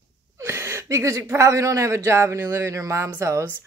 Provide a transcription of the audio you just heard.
Because you probably don't have a job and you live in your mom's house.